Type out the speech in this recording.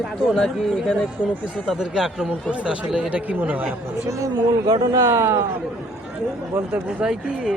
তো নাকি এখানে কোনো কিছু তাদেরকে আক্রমণ করছে, আসলে এটা কি মনে হয় আপনাদের? আসলে মূল ঘটনা বলতে বোঝায় কি,